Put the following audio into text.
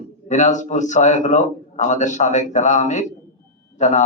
দিনাজপুর 6 হলো আমাদের সাবেক জেলা আমির জনাব।